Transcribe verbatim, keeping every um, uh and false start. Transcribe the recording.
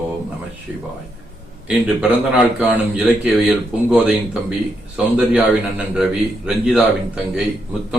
ஓம் நம சிவாய். இன்று பிறந்த நாள் காணும் இலக்கியவியல் பூங்கோதையின் தம்பி, சௌந்தர்யாவின் அண்ணன் ரவி, ரஞ்சிதாவின் தங்கை முத்தம்.